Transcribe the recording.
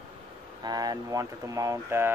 and wanted to mount a